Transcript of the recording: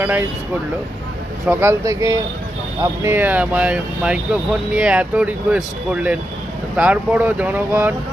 Organise করলো। সকাল থেকে আপনি মাইক্রোফোন নিয়ে এত রিকোয়েস্ট করলেন, তারপরও জনগণ।